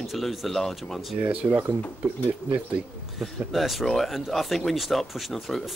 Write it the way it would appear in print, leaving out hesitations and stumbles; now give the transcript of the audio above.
To lose the larger ones. Yeah, so you like them a bit nifty. That's right, and I think when you start pushing them through to